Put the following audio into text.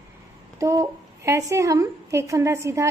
तो ऐसे हम एक फंदा सीधा,